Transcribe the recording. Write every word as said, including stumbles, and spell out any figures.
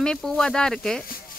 எல்லாமே பூவாக தான் இருக்குது.